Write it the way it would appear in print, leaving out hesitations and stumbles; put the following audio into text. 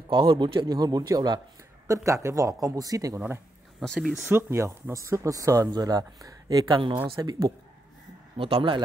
Có hơn 4 triệu nhưng hơn 4 triệu là tất cả cái vỏ composite này của nó này nó sẽ bị xước nhiều, nó xước, nó sờn rồi là e căng nó sẽ bị bục. Nó tóm lại là.